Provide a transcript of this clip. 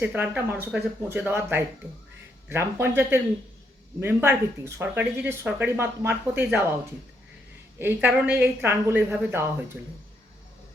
সেই ত্রাণটা মানুষের কাছে পৌঁছে দেওয়ার দায়িত্ব গ্রাম পঞ্চায়েতের মেম্বার ভিত্তিক। সরকারি জিনিস সরকারি মারফতেই যাওয়া উচিত। এই কারণে এই ত্রাণগুলো এইভাবে দেওয়া হয়েছিল।